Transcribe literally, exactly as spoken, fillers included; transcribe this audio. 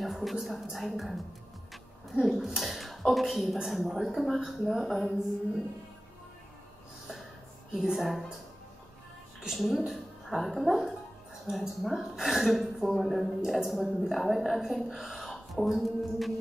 Fotos davon zeigen können. Hm. Okay, was haben wir heute gemacht? Ne? Ähm, wie gesagt, geschminkt, Haare gemacht, was man halt so macht, bevor man irgendwie als Model mit Arbeiten anfängt. Und